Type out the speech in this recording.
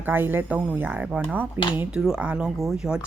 ကာရည်လည်းသုံးလို့ရတယ်ပေါ့နော်။ပြီးရင်သူတို့အားလုံးကိုရော။